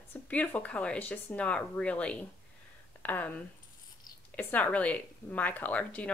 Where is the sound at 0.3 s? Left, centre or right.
Left.